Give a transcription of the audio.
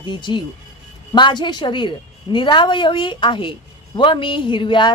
जीव. माझे शरीर निरावयवी आहे व मी हिरव्या.